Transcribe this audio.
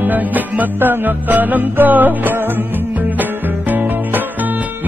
Nahigmata nga kalanggahan.